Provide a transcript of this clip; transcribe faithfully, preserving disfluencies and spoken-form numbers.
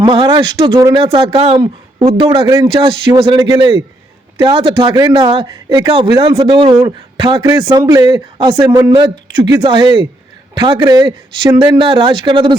महाराष्ट्र जोडण्याचा काम उद्धव ठाकरेंच्या शिवसेनेने केले. त्याच ठाकरेंना एका विधानसभेवरून ठाकरे संपले असे म्हणणं चुकीचं आहे. ठाकरे शिंदेंना राजकारणातून.